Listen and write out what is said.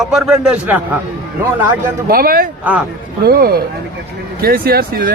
Rubber bend వేసిన నువ్వు నాకెందుకు? బాబాయ్, ఇప్పుడు కేసీఆర్.